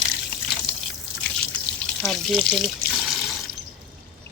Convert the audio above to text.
হাত দিয়ে ফেলি।